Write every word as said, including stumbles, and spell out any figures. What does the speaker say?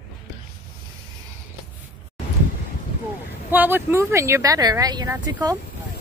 Well, with movement, you're better, right? You're not too cold?